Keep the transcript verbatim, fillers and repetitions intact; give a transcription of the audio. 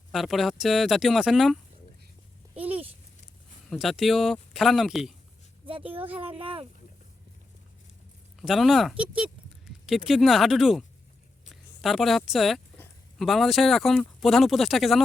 তারপরে হচ্ছে জাতীয় মাছের নাম? ইলিশ। জাতীয় খেলার নাম কি? জাতীয় খেলার নাম জানো না? কিতকিত। কিতকিত না, হাডুডু। তারপরে হচ্ছে বাংলাদেশের এখন প্রধান উপদেষ্টাকে জানো?